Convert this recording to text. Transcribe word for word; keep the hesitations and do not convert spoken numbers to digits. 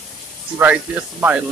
See right there, somebody.